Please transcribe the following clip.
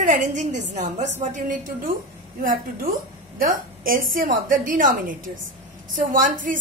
Arranging these numbers, what you need to do? You have to do the LCM of the denominators. So 1 3